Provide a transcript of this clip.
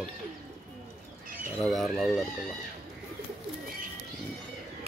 அதெல்லாம் வேறு லெவலில் இருக்கலாம்.